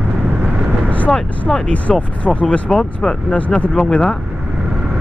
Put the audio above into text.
Slightly soft throttle response, but there's nothing wrong with that.